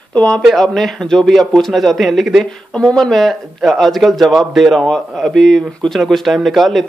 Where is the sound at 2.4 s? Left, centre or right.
Centre.